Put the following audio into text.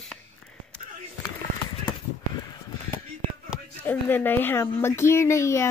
And then I have Magearna EX.